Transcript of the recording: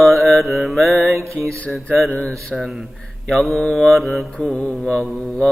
Ermek istersen yalvar kul.